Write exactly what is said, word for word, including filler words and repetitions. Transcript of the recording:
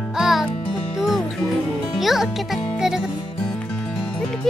Aku tuh. Yuk kita ke dekat.